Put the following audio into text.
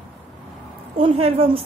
Un helvamız.